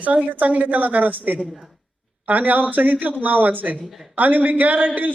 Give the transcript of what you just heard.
चांगले चांगले कलाकार असतील आणि आमचंही त्यात नावाचं आहे आणि मी गॅरंटी.